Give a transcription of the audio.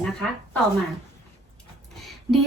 นะคะ ต่อมา